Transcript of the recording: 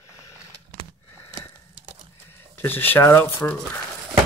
Just a shout out for.